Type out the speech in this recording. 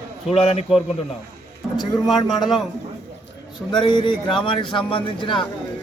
చూడాలని కోరుకుంటున్నాం. చిగురుమామిడి మండలం సుందరగిరి గ్రామానికి సంబంధించిన